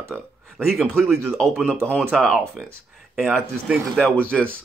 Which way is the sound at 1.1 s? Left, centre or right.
Centre.